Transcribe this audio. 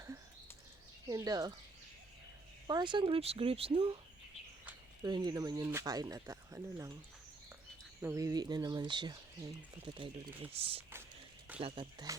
Ganda oh. Parang siyang grapes grapes, no? Pero hindi naman yun makain ata. Ano lang. Nawiwi na naman siya. Ayan, punta tayo doon, guys. Lakad tayo.